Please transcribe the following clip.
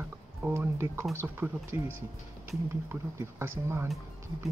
On the course of productivity. Keep being productive. As a man, keep being.